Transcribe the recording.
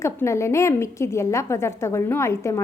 ಕಪ್ನಲ್ಲೇ ಮಿಕ್ಕಿದ ಎಲ್ಲ ಪದಾರ್ಥಗಳನ್ನು ಅಳತೆ.